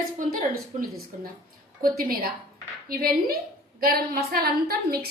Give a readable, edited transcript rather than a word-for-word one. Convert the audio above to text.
స్పూన్తో 2 స్పూన్లు తీసుకున్నా. కొత్తిమీర, ఇవన్నీ గరం మసాలా అంతా మిక్స్.